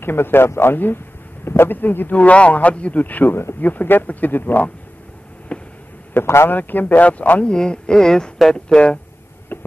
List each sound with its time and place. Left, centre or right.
0.0 s a man's voice: left
2.1 s a man's voice: left
3.3 s speech: left
3.6 s speech: left
5.5 s a sound: left
6.2 s speech: left
6.5 s speech: left
7.5 s speech: centre
9.5 s a sound: left